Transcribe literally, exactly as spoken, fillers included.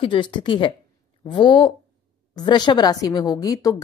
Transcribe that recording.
की जो स्थिति है वो वृषभ राशि में होगी, तो।